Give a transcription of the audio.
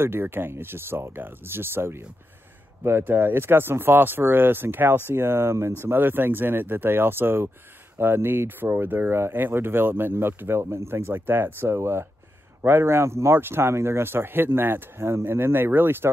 Deer cane. It's just salt, guys. It's just sodium. But it's got some phosphorus and calcium and some other things in it that they also need for their antler development and milk development and things like that. So right around March timing, they're going to start hitting that. And then they really start